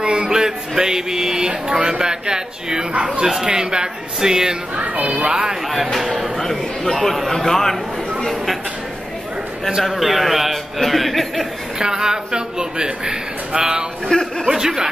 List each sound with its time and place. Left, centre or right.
0.0 s music: right
0.3 s speech: right
5.0 s speech: right
5.3 s speech: right
6.3 s a man's voice: centre
9.8 s speech: centre
11.8 s speech: right
14.1 s a man's voice: left
14.5 s speech: centre